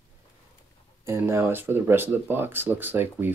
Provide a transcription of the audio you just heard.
And now as for the rest of the box, looks like we